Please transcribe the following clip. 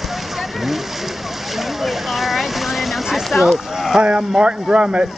All right, do you want to announce yourself? Hi, I'm Martin Grummett.